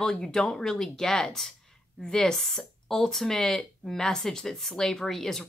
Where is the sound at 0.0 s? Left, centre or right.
Centre.